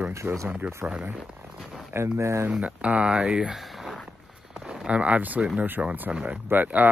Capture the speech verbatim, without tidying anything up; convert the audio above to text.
Doing shows on Good Friday. And then I, I'm obviously no show on Sunday, but uh,